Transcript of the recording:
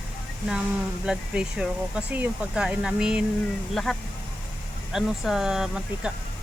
Ng blood pressure ko. Kasi yung pagkain namin, lahat ano sa mantika.